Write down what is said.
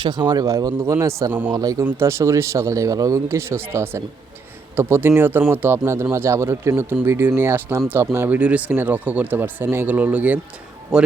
খামারি ভাই বন্ধুগণ, আসসালামু আলাইকুম। তো আশা করি সকলেই ভালো এবং কি সুস্থ আছেন। তো প্রতিনিয়তের মতো আপনাদের মাঝে আবার একটি নতুন ভিডিও নিয়ে আসলাম। তো আপনারা ভিডিওর স্ক্রিনে লক্ষ্য করতে পারছেন, এগুলো লগে।